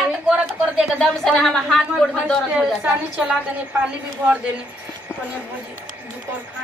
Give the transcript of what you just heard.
करत करत एकदम से ना हम हाथ गोड़ में दर्द हो जाता। सानी चला देनी, पानी भी भर देनी, कने भौजी दुपहर।